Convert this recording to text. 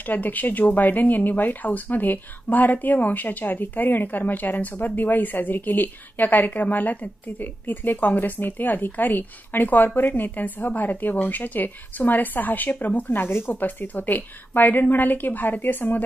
राष्ट्राध्यक्ष Joe Biden यांनी white हाऊसमध्ये भारतीय वंशाच्या अधिकारी आणि कर्मचाऱ्यांसोबत दिवाळी साजरी केली. या कार्यक्रमाला तिथले काँग्रेस नेते, अधिकारी आणि कॉर्पोरेट नेत्यांसह भारतीय वंशाचे सुमारे 600 प्रमुख नागरिक उपस्थित होते. बायडन म्हणाले की भारतीय समुदाय.